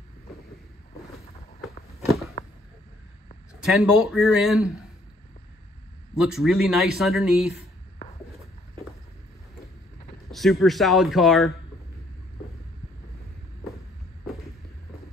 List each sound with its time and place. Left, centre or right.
2.4 s a sound: left
3.6 s speech: centre
6.1 s speech: centre
10.3 s speech: centre